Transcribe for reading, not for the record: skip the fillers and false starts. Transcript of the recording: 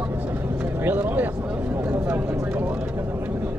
Regarde à l'envers.